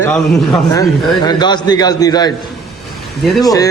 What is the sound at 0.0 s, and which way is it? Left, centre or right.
A man's voice, centre.